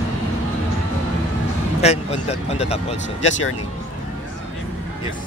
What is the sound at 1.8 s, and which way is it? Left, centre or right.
Speech, centre.